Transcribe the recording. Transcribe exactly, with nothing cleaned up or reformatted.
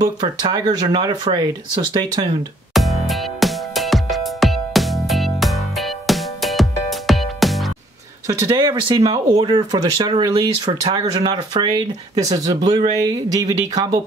Book for Tigers Are Not Afraid, so stay tuned. So today I received my order for the Shudder release for Tigers Are Not Afraid. This is a Blu-ray D V D combo.